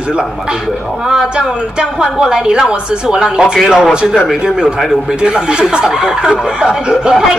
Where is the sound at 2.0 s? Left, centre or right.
Centre.